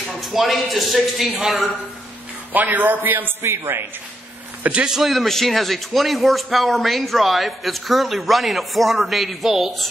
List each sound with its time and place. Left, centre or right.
0.2 s speech: centre
2.5 s a man's voice: right
3.4 s a man's voice: right
4.8 s a man's voice: centre
5.1 s speech: centre